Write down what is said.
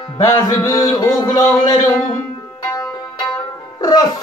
Ba'zi bir o'g'lonlarim.